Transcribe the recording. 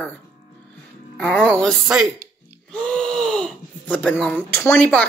Oh, let's see. Flipping them. $20.